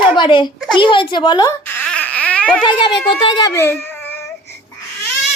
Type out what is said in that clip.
এবারে কি হয়েছে বলো? কোথায় যাবে, কোথায় যাবে?